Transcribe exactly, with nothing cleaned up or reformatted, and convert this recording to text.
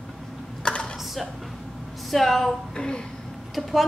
So, so to plug